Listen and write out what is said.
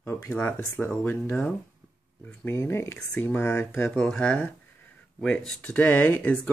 Hope you like this little window with me in it. You can see my purple hair, which today is